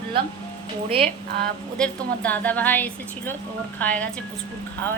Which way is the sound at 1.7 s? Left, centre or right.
Centre.